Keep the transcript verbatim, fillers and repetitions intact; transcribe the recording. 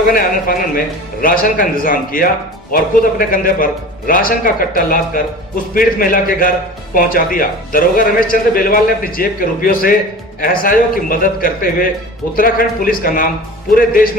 ने आनन फानन में राशन का इंतजाम किया और खुद अपने कंधे पर राशन का कट्टा लाद कर उस पीड़ित महिला के घर पहुंचा दिया। दरोगा रमेश चंद्र बेलवाल ने अपनी जेब के रुपयों से असहायों की मदद करते हुए उत्तराखंड पुलिस का नाम पूरे देश में।